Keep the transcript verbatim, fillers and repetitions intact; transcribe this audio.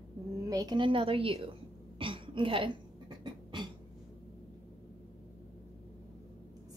Making another U. Okay.